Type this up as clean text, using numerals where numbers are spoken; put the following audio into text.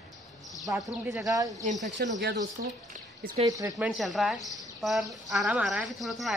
Bathroom की जगह infection हो गया दोस्तों, इसका एक ट्रीटमेंट चल रहा है पर आराम आ रहा है अभी थोड़ा थोड़ा।